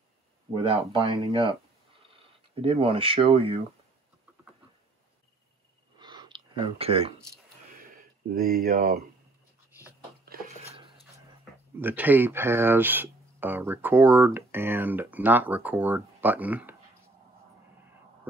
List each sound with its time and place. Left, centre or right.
0.6 s speech: centre
5.9 s a sound: centre
8.4 s speech: right
11.8 s speech: centre